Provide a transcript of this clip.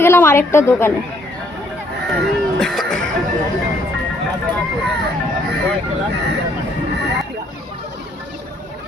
গেলাম আরেকটা দোকানে।